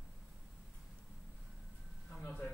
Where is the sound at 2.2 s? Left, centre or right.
Left.